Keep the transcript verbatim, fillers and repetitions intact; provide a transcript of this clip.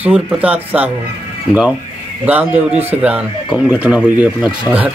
सूर्य प्रताप साहू। गांव? गांव देवरी सिगरान। कौन घटना हुई गई अपना के साथ?